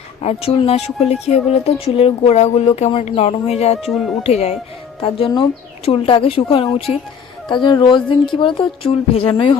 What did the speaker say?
আর চুল না শুকোলে কী হয় বলো তো, চুলের গোড়াগুলো কেমন একটা নরম হয়ে যায়, চুল উঠে যায়। তার জন্য চুলটা আগে শুকানো উচিত। তার জন্য রোজ দিন কী বলতো, চুল ভেজানোই।